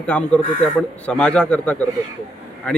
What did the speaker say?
काम करतो ते आपण समाजाकरता करत असतो आणि.